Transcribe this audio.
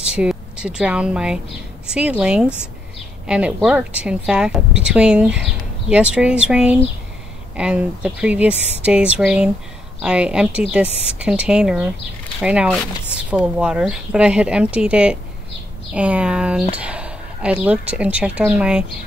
To drown my seedlings, and it worked. In fact, between yesterday's rain and the previous day's rain, I emptied this container. Right now it's full of water, but I had emptied it and I looked and checked on my